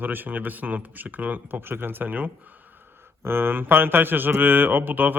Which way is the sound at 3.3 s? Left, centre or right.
Right.